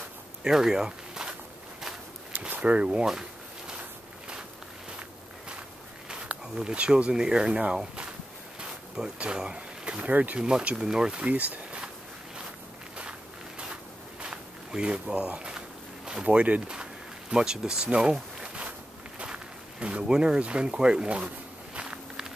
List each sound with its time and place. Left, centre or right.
0.4 s a sound: centre
2.6 s a sound: right
6.0 s speech: centre
10.8 s speech: centre
11.2 s speech: right
14.2 s walk: centre
16.3 s speech: right
21.7 s walk: centre